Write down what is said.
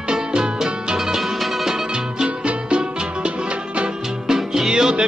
Yo te